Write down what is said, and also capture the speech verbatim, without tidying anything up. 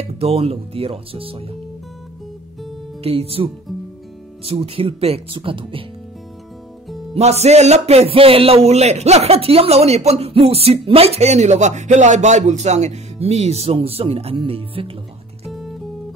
Don lo ti ro chu soya ke chu chu thil pek chu ka du e ma se la pe ve lo le la kha thiam lo ani pon mu sit mai thei ani lova helai Bible changin mi zong zong in an nei vek lova ti.